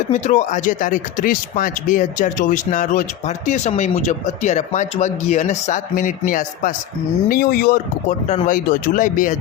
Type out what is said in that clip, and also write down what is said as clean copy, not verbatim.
મિત્રો, આજે તારીખ 30/5/2024ના રોજ ભારતીય સમય મુજબ અત્યારે 5 વાગ્યે અને 7 મિનિટની આસપાસ New York cotton વાયદો જુલાઈ બે